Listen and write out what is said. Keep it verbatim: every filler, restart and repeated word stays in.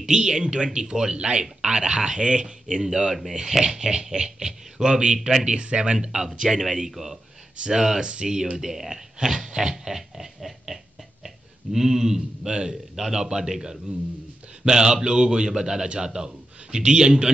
D N twenty four live आ रहा है इंदौर में, वो भी twenty seventh of January को। So see you there. हम्म, मैं नाना पाटेकर, हम्म, मैं आप लोगों को ये बताना चाहता हूँ कि डी एन।